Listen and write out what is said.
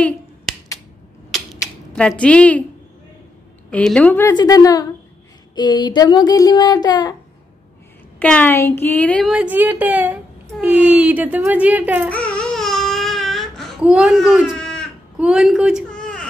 ପ୍ରାଚୀ, ଏଇଲେ ମୋ ପ୍ରାଚୀ ଧନ, ଏଇଟା ମୋ ଗେଲି ମାଟା। କାହିଁକି ରେ ମୋ ଝିଅଟା? ଏଇଟା ତ ମୋ ଝିଅଟା। କଣ କହୁଛୁ, କଣ କହୁଛୁ?